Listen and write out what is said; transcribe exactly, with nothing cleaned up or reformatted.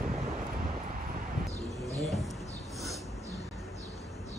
Yeah.